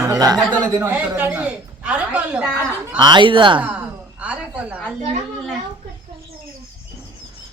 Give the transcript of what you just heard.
ಅಲ್ಲ. ಕನ್ನಡದಲ್ಲಿ ಅದೇನೋ ಅಂತಾರೆ ಅದನ್ನ. ಆಯ್ದ. ಆರೆಕೋಲ.